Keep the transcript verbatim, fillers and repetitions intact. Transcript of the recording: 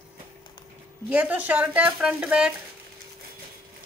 ये तो शर्ट है फ्रंट बैक।